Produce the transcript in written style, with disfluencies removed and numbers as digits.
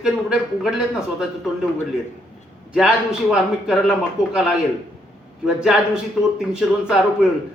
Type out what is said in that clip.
उघडलेत ना, स्वतःचे तोंडे उघडलेत. ज्या दिवशी वाल्मिक कराडला मकोका लागेल किंवा ज्या दिवशी तो 302चा आरोप होईल.